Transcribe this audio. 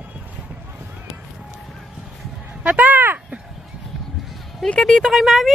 Ata! Halika dito kay Mami!